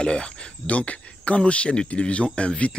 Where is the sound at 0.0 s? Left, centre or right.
Centre.